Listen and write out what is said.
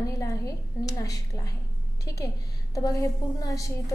ठाणेला आहे आणि नाशिकला आहे. ठीक आहे. तर बघा, हे पूर्ण अशी इथं.